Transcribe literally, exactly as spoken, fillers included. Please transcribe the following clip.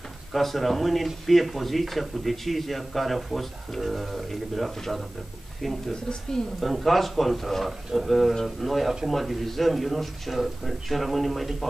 Ca să rămânem pe poziția cu decizia care a fost uh, eliberată data trecută. Fiindcă, în caz contrar, uh, noi acum divizăm, eu nu știu ce, ce rămâne mai departe.